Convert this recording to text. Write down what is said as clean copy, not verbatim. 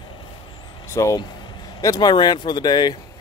So that's my rant for the day.